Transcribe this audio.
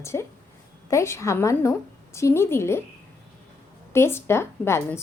আছে, তাই সামান্য চিনি দিলে টেস্টটা ব্যালেন্স।